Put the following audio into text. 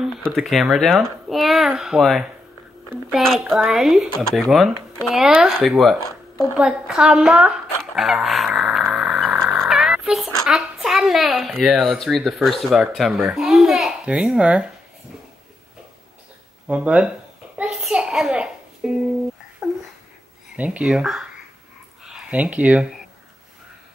Put the camera down? Yeah. Why? Big one. A big one? Yeah. Big what? Obama. First October. Yeah, let's read the 1st of October. There you are. What, bud? Thank you. Thank you.